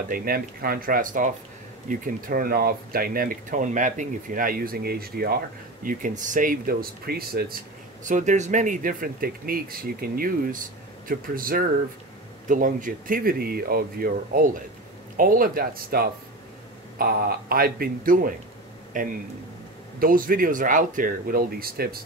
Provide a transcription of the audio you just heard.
Dynamic contrast off. You can turn off dynamic tone mapping if you're not using HDR. You can save those presets. So there's many different techniques you can use to preserve the longevity of your OLED. All of that stuff I've been doing, and those videos are out there with all these tips.